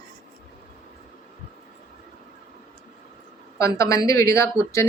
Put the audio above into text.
కొంతమంది విడిగా కూర్చొని.